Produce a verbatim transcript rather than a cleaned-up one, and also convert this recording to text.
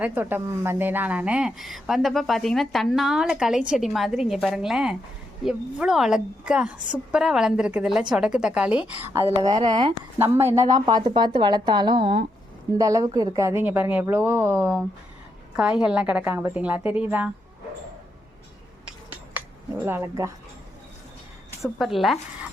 தோட்டம் வந்தேனா நான் வந்தப்போ பார்த்தீங்கன்னா தன்னால் களைச்செடி மாதிரி இங்கே பாருங்களேன், எவ்வளோ அழகாக சூப்பராக வளர்ந்துருக்குதுல்ல சொடக்கு தக்காளி. அதில் வேற நம்ம என்ன தான் பார்த்து பார்த்து வளர்த்தாலும் இந்த அளவுக்கு இருக்காது. இங்கே பாருங்கள், எவ்வளோ காய்கள்லாம் கிடக்காங்க பார்த்தீங்களா, தெரியுதா? எவ்வளோ அழகா சூப்பர் இல்லை?